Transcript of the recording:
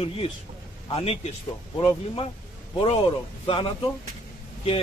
Δημιουργείς ανίκαιστο πρόβλημα, πρόωρο θάνατο. Και